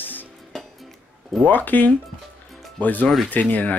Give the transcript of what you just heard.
Working, but it's not retaining energy.